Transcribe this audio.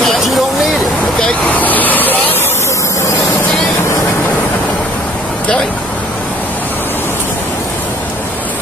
You don't need it, okay? Okay?